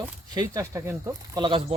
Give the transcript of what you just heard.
সেই চাষটা কিন্তু কলা গাছ।